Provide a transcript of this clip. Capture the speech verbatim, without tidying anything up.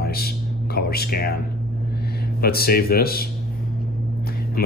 Nice color scan. Let's save this. And